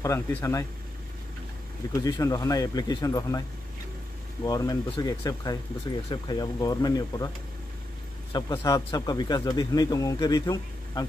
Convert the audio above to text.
Khorang tisanai, requisition rohornai, application rohornai, government bwswk accept khai, bwswk accept khai, abo government ni upor. Sabka saath, sabka bikas jodi hwnwi tongo hwnkhe rithung, ang.